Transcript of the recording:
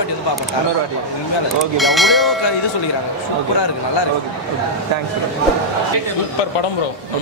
வாட்டி வந்து பார்ப்பேன். இன்னொரு வாட்டி. உண்மையால. ஓகே. எவ்வளோ இது சொல்லிக்கிறாங்க, சூப்பராக இருக்கு, நல்லா இருக்கு. Okay, thanks. Super படம் ப்ரோ.